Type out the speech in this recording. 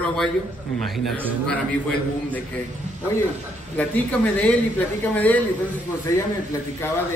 Aguayo. Imagínate. Para mí fue el boom de que, oye, platícame de él y platícame de él. Y entonces, pues ella me platicaba de